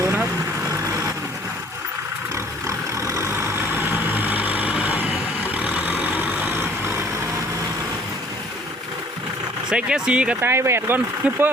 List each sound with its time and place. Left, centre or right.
2.6 s vehicle: right
3.3 s vehicle: right
9.6 s speech: centre
10.4 s speech: right